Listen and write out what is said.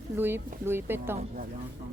Louis Vuitton.